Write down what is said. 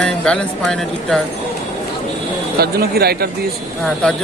Balance পায় না ঠিকঠাক। তার জন্য কি রাইটার দিয়েছে? হ্যাঁ, তার জন্য।